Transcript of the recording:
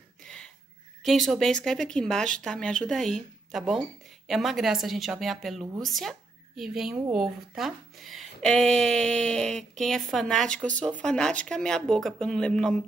Quem souber, escreve aqui embaixo, tá? Me ajuda aí, tá bom? É uma graça, gente, ó, vem a pelúcia e vem o ovo, tá? Quem é fanático, eu sou fanática à minha boca, porque eu não lembro o nome.